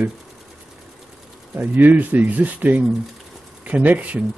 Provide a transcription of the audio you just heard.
Use the existing connection.